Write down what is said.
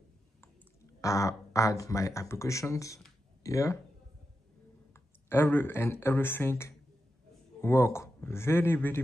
I add my applications here. Everything work very, very.